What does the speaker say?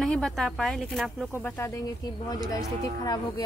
नहीं बता पाए, लेकिन आप लोग को बता देंगे कि बहुत ज़्यादा स्थिति खराब हो गया।